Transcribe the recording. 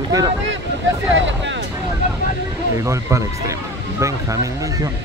Arquero. El gol para Extremo. Benjamín Liggio.